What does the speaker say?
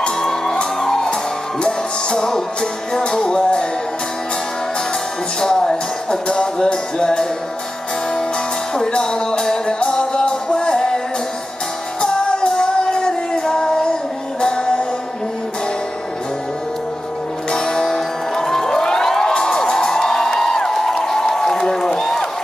Let's all drink them away. We'll try another day. We don't know any other ways. Thank you very much.